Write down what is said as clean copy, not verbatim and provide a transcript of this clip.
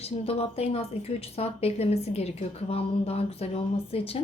Şimdi dolapta en az 2-3 saat beklemesi gerekiyor kıvamının daha güzel olması için.